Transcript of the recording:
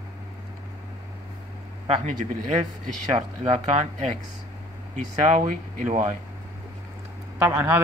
راح نجي بال if الشرط إذا كان x يساوي ال y. طبعا هذا.